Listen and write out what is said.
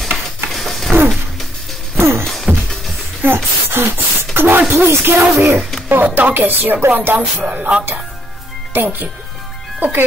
Come on, please get over here. Oh, Donkus, you're going down for a long time. Thank you. Okay.